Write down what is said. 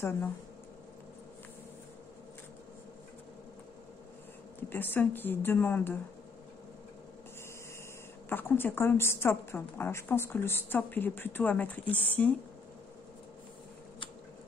Des personnes qui demandent. Par contre, il y a quand même stop. Alors, je pense que le stop, il est plutôt à mettre ici.